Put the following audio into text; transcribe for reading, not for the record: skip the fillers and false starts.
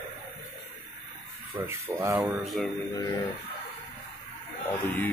Fresh flowers over there. All the